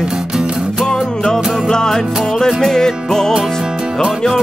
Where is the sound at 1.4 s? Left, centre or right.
Centre.